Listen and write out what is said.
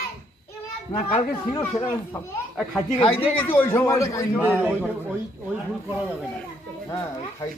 না, কালকে ছিল সেটা খাইতে খাইতে গেছি ওই সময়। ওই ভুল করা যাবে না। হ্যাঁ, খাইতে।